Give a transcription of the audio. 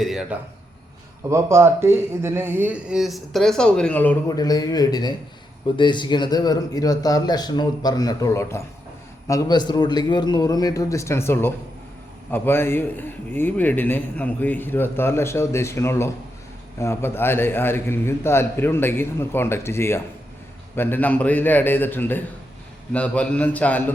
Area കേട്ടോ. അപ്പോൾ party ഇതിന് ഈ ഇത്രയും സൗകര്യങ്ങളോട് കൂടിയുള്ള ഈ വീടിന് ഉദ്ദേശിക്കുന്നത് വെറും 26 ലക്ഷം പറഞ്ഞിട്ടുള്ളൂ കേട്ടോ. നമുക്ക് ബസ് റൂട്ടിലേക്ക് വെറും 100 മീറ്റർ ഡിസ്റ്റൻസ് ഉള്ളൂ. അപ്പോൾ ഈ വീടിന് നമുക്ക് 26 ലക്ഷം ഉദ്ദേശിക്കണുള്ളൂ. അപ്പോൾ ആർക്കെങ്കിലും താല്പര്യം ഉണ്ടെങ്കിൽ ഒന്ന് കോൺടാക്റ്റ് ചെയ്യാം. അപ്പോൾ എന്റെ നമ്പർ ഇതിൽ ആഡ് ചെയ്തിട്ടുണ്ട്. പിന്നെ അതുപോലെ തന്നെ ചാനൽ.